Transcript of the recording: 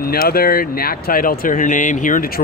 Another NAC title to her name here in Detroit.